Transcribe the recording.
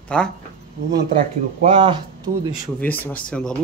Tá? Vamos entrar aqui no quarto, deixa eu ver se eu acendo a luz.